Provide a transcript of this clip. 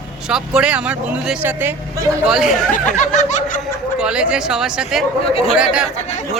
সব করে আমার বন্ধুদের সাথে, কলেজের সবার সাথে ঘোরাটা।